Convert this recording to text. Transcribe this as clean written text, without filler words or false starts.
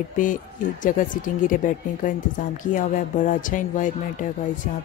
पे एक जगह सिटिंग एरिया बैठने का इंतज़ाम किया हुआ है। बड़ा अच्छा इन्वायरमेंट है गाइस यहाँ।